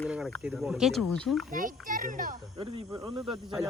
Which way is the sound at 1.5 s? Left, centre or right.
Right.